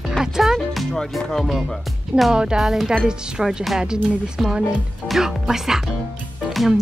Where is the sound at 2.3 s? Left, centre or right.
Centre.